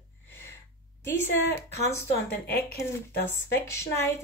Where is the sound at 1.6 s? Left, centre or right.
Centre.